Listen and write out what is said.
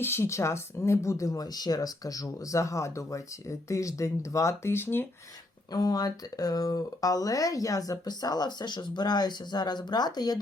Час не будемо, ще раз кажу, загадувати тиждень, 2 тижні. От, але я записала все, що збираюся зараз брати. Я